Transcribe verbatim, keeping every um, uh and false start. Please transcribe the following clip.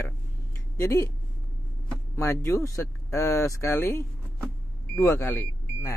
Jadi maju sek-, eh, sekali, dua kali. Nah,